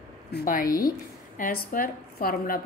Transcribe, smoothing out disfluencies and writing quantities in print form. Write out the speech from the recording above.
By as per formula.